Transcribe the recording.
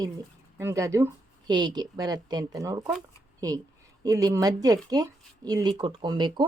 ಇಲ್ಲಿ ನಮಗೆ ಅದು ಹೇಗೆ ಬರುತ್ತೆ ಅಂತ ನೋಡಿಕೊಂಡು ಹೀಗೆ ಇಲ್ಲಿ ಮಧ್ಯಕ್ಕೆ ಇಲ್ಲಿ ಕೊಟ್ಕೊಬೇಕು.